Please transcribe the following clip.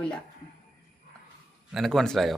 ഇല്ല. നിനക്ക് മനസ്സിലായോ?